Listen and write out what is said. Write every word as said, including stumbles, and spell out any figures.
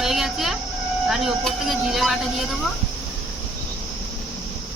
হয়ে গেছে, আমি ওপর থেকে জিরে বাটা দিয়ে দেবো।